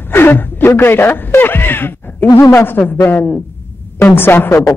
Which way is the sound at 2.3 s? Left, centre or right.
Left.